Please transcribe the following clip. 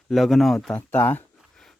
लग्न होता ता.